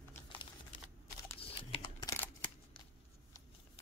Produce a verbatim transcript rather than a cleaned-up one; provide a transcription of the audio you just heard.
Let's see.